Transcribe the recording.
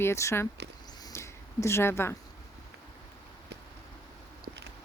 Powietrze, drzewa.